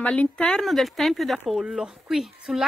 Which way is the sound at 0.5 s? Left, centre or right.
Centre.